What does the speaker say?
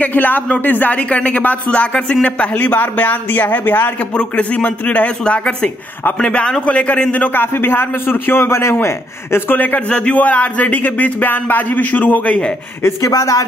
के खिलाफ नोटिस जारी करने के बाद सुधाकर सिंह ने पहली बार बयान दिया है। बिहार के पूर्व कृषि मंत्री रहे सुधाकर सिंह अपने बयानों को लेकर इन दिनों काफी बिहार में सुर्खियों में बने हुए हैं। इसको लेकर जदयू और आरजेडी के बीच बयानबाजी भी शुरू हो गई है। इसके बाद।